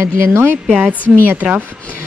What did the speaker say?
Длиной 5 метров.